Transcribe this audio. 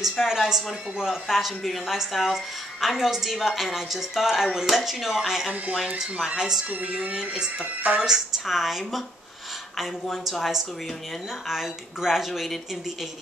Paradise, wonderful world of fashion, beauty, and lifestyles. I'm your host, Deeva, and I just thought I would let you know I am going to my high school reunion. It's the first time I am going to a high school reunion. I graduated in the 80s.